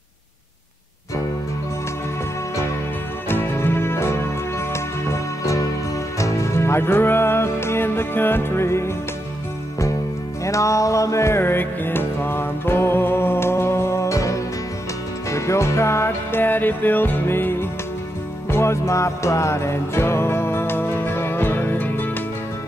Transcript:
I grew up in the country, an all-American farm boy. The go-kart Daddy built me was my pride and joy.